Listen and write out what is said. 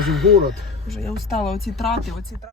В город. Вже я устала, оці трати, оці трати.